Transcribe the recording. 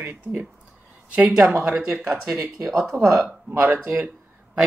সেইটা মহারাজের কাছে রেখে অথবা মহারাজের।